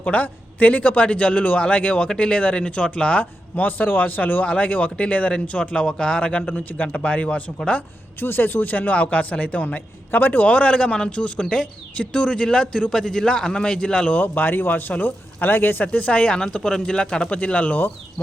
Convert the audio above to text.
కూడా తేలికపాటి జల్లులు, అలాగే 1 లేదా 2 చోట్ల మోస్తరు వర్షాలు, అలాగే 1 లేదా 2 చోట్ల ఒక అరగంట నుంచి గంట భారీ వర్షం కూడా చూసే సూచనలు అవకాశాలు అయితే ఉన్నాయి. కాబట్టి ఓవరాల్గా మనం చూసుకుంటే చిత్తూరు జిల్లా, తిరుపతి జిల్లా, అన్నమయ్య జిల్లాలో భారీ వర్షాలు, అలాగే సత్యసాయి, అనంతపురం జిల్లా, కడప జిల్లాలో.